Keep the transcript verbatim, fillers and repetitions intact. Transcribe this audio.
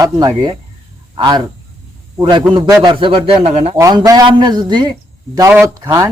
লাগে আর ওরা কোনো ব্যাপার স্যাপার দেয় না কেন। অন ভাই, আপনি যদি দাওয়াত খান।